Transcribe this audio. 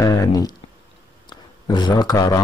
ذكر.